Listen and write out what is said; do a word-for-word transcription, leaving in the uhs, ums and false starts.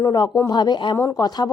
রকমভাবে এমন কথা।